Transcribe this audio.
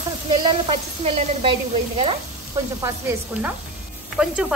Smell అనేది, పచ్చి smell అనేది బయటికి పోయింది కదా. కొంచెం పసుపు వేసుకుందాం. కొంచెం.